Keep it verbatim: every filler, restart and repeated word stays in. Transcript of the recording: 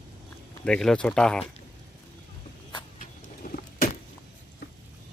देख लो छोटा हा।